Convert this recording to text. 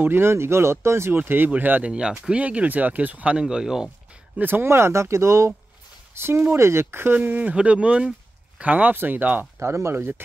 우리는 이걸 어떤 식으로 대입을 해야 되느냐, 그 얘기를 제가 계속 하는 거예요. 근데 정말 안타깝게도 식물의 이제 큰 흐름은 강압성이다. 다른 말로 이제